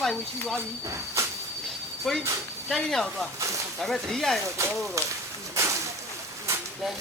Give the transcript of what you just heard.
ပိုင်ဝင်ရှိသွားပြီကိုကြီးကြိုက်နေအောင်သွားဒါပေမဲ့သတိရရင်တော့ကျွန်တော်တို့တော့။